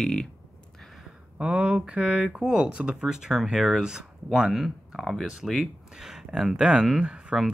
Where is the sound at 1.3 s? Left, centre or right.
Right.